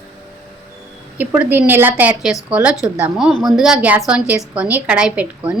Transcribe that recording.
ఇప్పుడు దీన్ని ఎలా తయారు చేసుకోవాలో చూద్దాము. ముందుగా గ్యాస్ ఆన్ చేసుకొని కడాయి పెట్టుకొని.